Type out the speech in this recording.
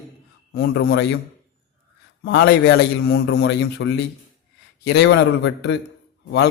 3 முறையும் மாலை வேளையில் 3 முறையும் சொல்லி இறைவன் அருள் பெற்று.